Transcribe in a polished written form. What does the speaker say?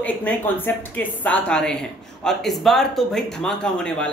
एक नए कॉन्सेप्ट के साथ आ रहे हैं और इस बार तो भाई धमाका होने वाला।